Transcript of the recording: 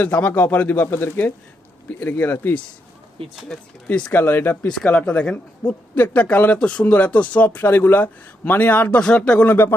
ধামাকা অফারে দিব আপনাদেরকে। এটা কি colour? Piece colour. এটা পিস কালারটা দেখেন, প্রত্যেকটা কালার এত সুন্দর, এত সফট শাড়িগুলা, মানে 8-10 হাজার টাকা কোনো ব্যাপার।